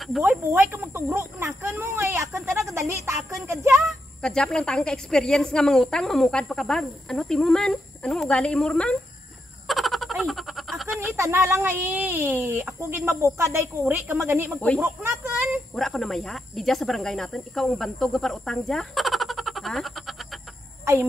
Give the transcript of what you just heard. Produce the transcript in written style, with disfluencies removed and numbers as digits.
Buhay-buhay ka magtugro kanakun mo, ay akun tana kadali takun kadya. Kadya pa lang takun ka-experience nga mangutang, mamukad pa ka bag. Ano timo man? Anong ugali mo ruman? Ay, akun eh, tana lang ay. Ako gid mabukad ay kuri ka man gani magtugro kanakun. Wara ako namayha. Didya sa barangay natun, ikaw ang bantog nga parautang dya. Ha? Ay,